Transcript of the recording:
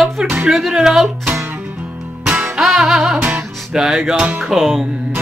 Han forkludrer alt. Ah, Steigan kom.